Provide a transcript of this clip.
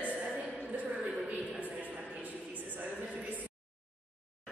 I think literally the week I finished my PhD thesis, I was introduced.